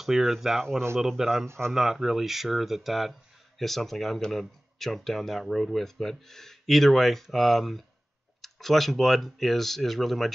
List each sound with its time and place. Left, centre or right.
0.0 s speech: centre